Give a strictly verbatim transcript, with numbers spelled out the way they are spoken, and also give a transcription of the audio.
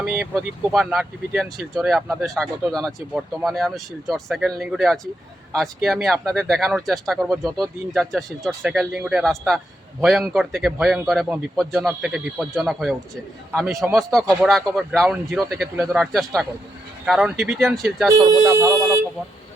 আমি প্রদীপ Kumar Nath, TV ten শিলচরে আপনাদের স্বাগত জানাচ্ছি। বর্তমানে আমি শিলচর সেকেন্ড লিঙ্ক রোডে আছি। আজকে আমি আপনাদের দেখানোর চেষ্টা করব, যত দিন যাচ্ছে শিলচর সেকেন্ড লিঙ্ক রোডের রাস্তা ভয়ঙ্কর থেকে ভয়ঙ্কর এবং বিপজ্জনক থেকে বিপজ্জনক হয়ে উঠছে। আমি সমস্ত খবরাখবর গ্রাউন্ড জিরো থেকে তুলে ধরার চেষ্টা করব, কারণ টিভি টেন শিলচর সর্বদা ভালো ভালো খবর।